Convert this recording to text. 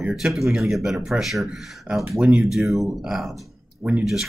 You're typically going to get better pressure when you just